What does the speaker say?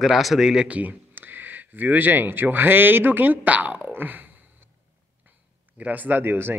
Graça dele aqui. Viu, gente? O rei do quintal. Graças a Deus, hein?